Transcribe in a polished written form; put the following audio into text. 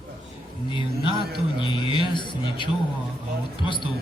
Ні НАТО, ні ЄС, нічого, а от просто.